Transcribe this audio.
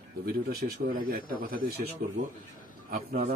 তো ভিডিওটা শেষ করার আগে একটা কথা দিয়ে শেষ করব। আপনারা।